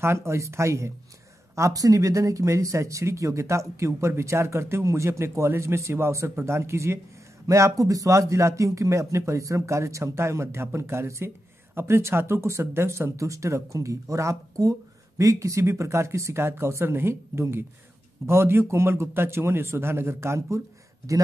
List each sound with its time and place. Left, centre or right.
0.0 s speech: right